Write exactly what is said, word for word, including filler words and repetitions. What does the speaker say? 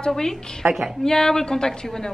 A week. Okay. Yeah, we'll contact you when.